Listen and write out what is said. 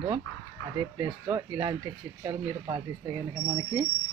అదే ప్లేస్లో ఇలాంటి చిట్కాలు మీరు పాటిస్తే కనుక మనకి.